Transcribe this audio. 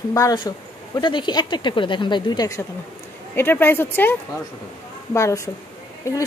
1200। ওটা দেখি একটা একটা করে দেখেন ভাই, দুইটা একসাথে না। এটার প্রাইস হচ্ছে 1200 টাকা। 1200। এগুলি।